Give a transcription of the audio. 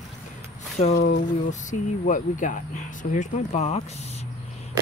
So we will see what we got. So here's my box.